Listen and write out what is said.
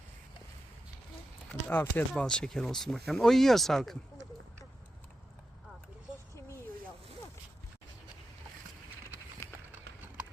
Hadi afiyet bal şeker olsun bakalım. O yiyor Salkım. Aferin. Boş kemiği yiyor yavrum.